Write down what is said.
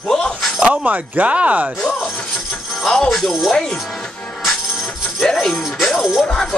Buck. Oh my gosh. Buck. All the way. That ain't what I